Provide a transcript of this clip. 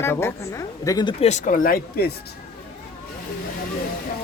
দেখাবো। এটা কিন্তু paste colour, light paste.